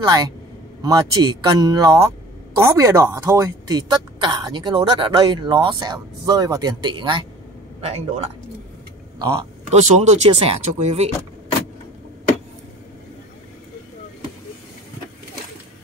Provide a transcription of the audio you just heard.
Này mà chỉ cần nó có bìa đỏ thôi thì tất cả những cái lô đất ở đây nó sẽ rơi vào tiền tỷ ngay. Đây anh đỗ lại. Đó, tôi xuống tôi chia sẻ cho quý vị.